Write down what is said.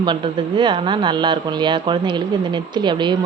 பண்ணுறதுக்கு. ஆனால் நல்லாயிருக்கும் இல்லையா குழந்தைங்களுக்கு. இந்த நெத்திலி அப்படியே.